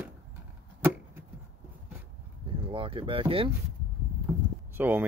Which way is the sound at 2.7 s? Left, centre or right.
Right.